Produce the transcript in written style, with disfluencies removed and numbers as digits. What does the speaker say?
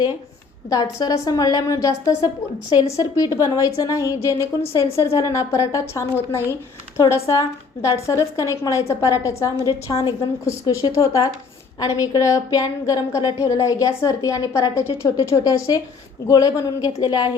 दाटसर असं मळल्यामुळे जास्त असं सैलसर पीठ बनवायचं नाही, जेणेकरून सैलसर झालं ना पराठा छान होत नाही. थोडासा दाटसरच कणिक मळायचा पराठ्याचा, म्हणजे छान एकदम खुसखुशीत होतात. आणि मी इकडं पॅन गरम करायला ठेवलेला आहे गॅसवरती आणि पराठ्याचे छोटे छोटे असे गोळे बनवून घेतलेले आहे.